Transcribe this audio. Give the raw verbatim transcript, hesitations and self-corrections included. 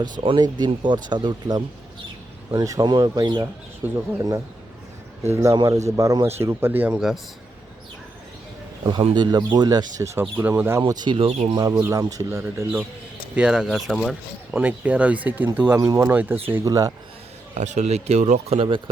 অনেক দিন পর ছাদে উঠলাম, মানে সময় পাই না, সুযোগ হয় না। এগুলো আমার ওই যে বারো মাসে রূপালি আম গাছ, আলহামদুলিল্লাহ বইল আসছে সবগুলোর মধ্যে। আমও ছিল, মা বললাম আম ছিল। আর এটা হলো পেয়ারা গাছ, আমার অনেক পেয়ারা হয়েছে, কিন্তু আমি মনে হইতেছে এগুলা আসলে কেউ রক্ষণাবেক্ষণ।